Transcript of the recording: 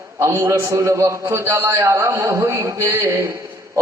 অম্লশূল বক্ষ জ্বালায় আরাম হইবে।